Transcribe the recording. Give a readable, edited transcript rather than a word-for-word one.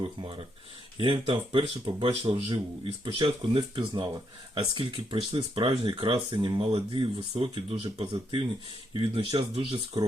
Марок. Я їм там вперше побачила вживу і спочатку не впізнала, а скільки прийшли справжні красені, молоді, високі, дуже позитивні і водночас дуже скромні.